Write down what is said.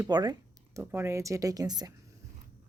পরে, তো পরে যেটাই কিনছে।